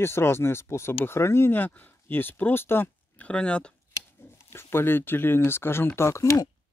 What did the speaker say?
Есть разные способы хранения. Есть просто хранят в полиэтилене, скажем так. Ну,